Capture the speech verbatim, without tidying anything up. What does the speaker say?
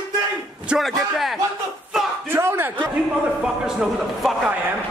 Thing! Jonah, get back! What the fuck, dude? Jonah, get- You motherfuckers know who the fuck I am.